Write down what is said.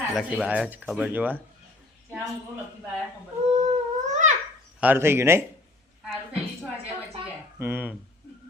લખી આવ્યો છે ખબર જોવા. સારું થઈ ગયું નહીં? સારું થઈ ગયું, 6,000 બચી ગયા. હમ.